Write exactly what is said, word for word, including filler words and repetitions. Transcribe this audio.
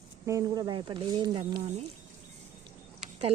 నేను కూడా భయపడ్డా, ఇదేందమ్మా అని.